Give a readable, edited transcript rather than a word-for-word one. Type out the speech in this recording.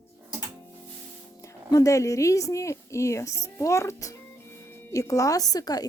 Моделі різні, і спорт, і класика, і